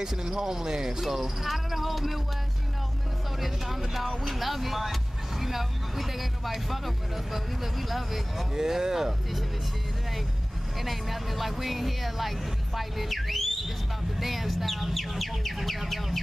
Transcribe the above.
In homeland, so. Out of the whole Midwest, you know, Minnesota is the underdog. We love it. You know, we think ain't nobody fucking with us, but we love it. Yeah. Competition and shit. It ain't nothing. Like, we ain't here like to be fighting anything. It's about the dance styles, you know, the moves or whatever else.